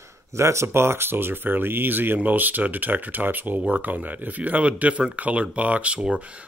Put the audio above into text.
That's a box. Those are fairly easy, and most detector types will work on that. If you have a different colored box or